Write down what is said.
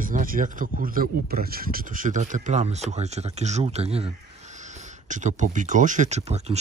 Znać, jak to kurde uprać. Czy to się da te plamy, słuchajcie, takie żółte, nie wiem. Czy to po bigosie, czy po jakimś